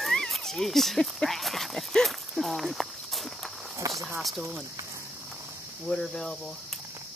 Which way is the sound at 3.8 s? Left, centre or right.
Right.